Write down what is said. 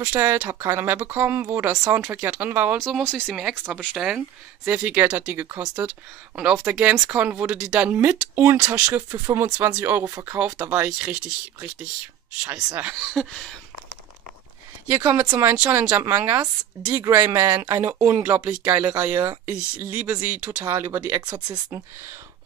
Bestellt, habe keine mehr bekommen, wo der Soundtrack ja drin war, also musste ich sie mir extra bestellen. Sehr viel Geld hat die gekostet. Und auf der Gamescom wurde die dann mit Unterschrift für 25 Euro verkauft. Da war ich richtig, richtig scheiße. Hier kommen wir zu meinen Shonen Jump Mangas. D.Gray-man, eine unglaublich geile Reihe. Ich liebe sie total über die Exorzisten.